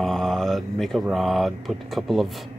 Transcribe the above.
Make a rod, put a couple of